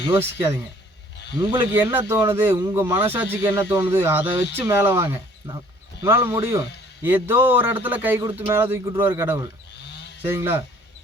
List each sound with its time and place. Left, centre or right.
0.1 s speech: centre
9.7 s a sound: left
10.2 s speech: centre